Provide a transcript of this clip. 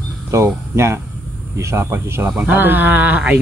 Tuh, nya. Di salapan, si salapan kabeh. Ah, aing.